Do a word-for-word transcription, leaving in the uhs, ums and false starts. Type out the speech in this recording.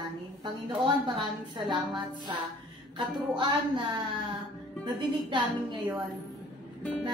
Panginoon, maraming salamat sa katuruan na nadinig namin ngayon.